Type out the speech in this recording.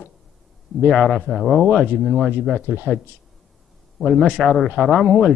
بعرفة، وهو واجب من واجبات الحج. والمشعر الحرام هو.